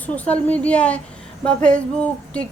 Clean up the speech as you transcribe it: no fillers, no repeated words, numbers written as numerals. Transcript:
social মিডিয়ায় বা Facebook,